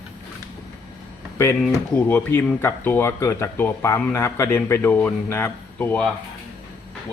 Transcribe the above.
เป็นขูดหัวพิมพ์กับตัวเกิดจากตัวปั๊มนะครับกระเด็นไปโดนนะครับ ตัว